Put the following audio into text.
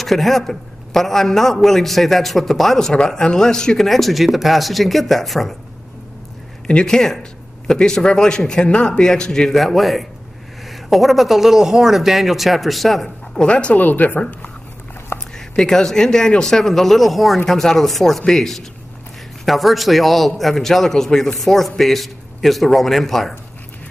Could happen. But I'm not willing to say that's what the Bible's talking about unless you can exegete the passage and get that from it. And you can't. The beast of Revelation cannot be exegeted that way. Well, what about the little horn of Daniel chapter 7? Well, that's a little different, because in Daniel 7, the little horn comes out of the fourth beast. Now, virtually all evangelicals believe the fourth beast is the Roman Empire.